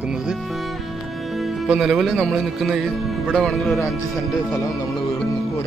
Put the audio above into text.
നിൽക്കുന്നത്. ഇപ്പോൾ നിലവിൽ നമ്മൾ നിൽക്കുന്ന ഈ ഇവിടെ വേണമെങ്കിൽ ഒരു 5 സെൻറ്റ് സ്ഥലം നമ്മൾ ഉയർന്ന് നിൽക്കും. ഒരു